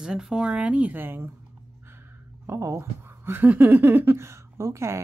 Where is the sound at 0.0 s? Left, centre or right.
Centre; by 1.3 s right.